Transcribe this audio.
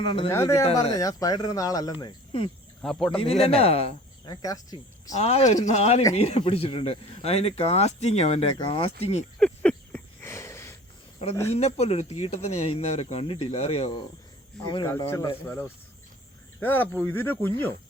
ഞാൻ പറഞ്ഞു, ഞാൻ സ്പൈഡർ ഇടുന്ന ആളല്ലെന്നേ. ആ പൊട്ട നീ തന്നെ. ഞാൻ കാസ്റ്റിംഗ്. ആകെ ഒരു 4 മീനെ പിടിച്ചിട്ടുണ്ട്. അതിന്റെ കാസ്റ്റിങ്, അവന്റെ കാസ്റ്റിങ്. അവിടെ നിന്നെ പോലെ ഒരു തീട്ടത്തിനെ ഞാൻ ഇന്നവരെ കണ്ടിട്ടില്ല, അറിയാവോ? അവനുണ്ട് അവന്റെ. ഇതിന്റെ കുഞ്ഞോ?